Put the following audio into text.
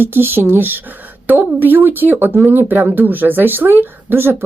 Стійкіші, ніж Top Beauty. От мені прям дуже зайшли, дуже.